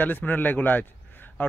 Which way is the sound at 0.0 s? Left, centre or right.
Left.